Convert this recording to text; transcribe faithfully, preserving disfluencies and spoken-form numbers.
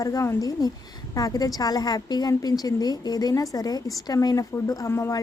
ఉంది. నాకైతే చాలా హ్యాపీగా అనిపించింది. ఏదైనా సరే ఇష్టమైన ఫుడ్ అమ్మ వాళ్ళు.